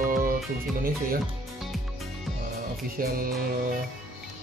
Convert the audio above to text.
Tulus Indonesia ya, official.